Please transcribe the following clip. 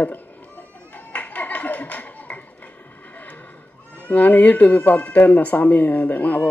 நான் யூடியூப் பார்த்துட்டே இருந்தேன் சாமி. அவ.